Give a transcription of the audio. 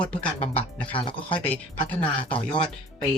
เพื่อการบำบัดนะคะ แล้วก็ค่อยไปพัฒนาต่อยอดไป